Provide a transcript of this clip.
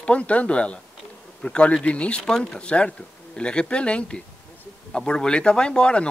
Espantando ela. Porque o óleo de nim espanta, certo? Ele é repelente. A borboleta vai embora, não.